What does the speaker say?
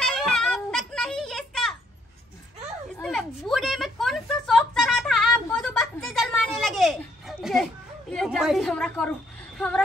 है अब तक नहीं ये इसका इसमें बूढ़े में कौन सा शौक चढ़ा था आपको जो बच्चे जन्माने लगे? ये जल्दी हमरा करू, हमरा।